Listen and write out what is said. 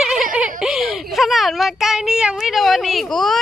ขนาดมาใกล้นี่ยังไม่โดนอีกอุ้ย